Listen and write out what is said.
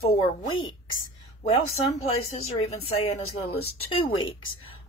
4 weeks. Well, some places are even saying as little as 2 weeks.